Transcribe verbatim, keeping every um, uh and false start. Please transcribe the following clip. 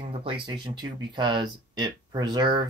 The PlayStation two because it preserves.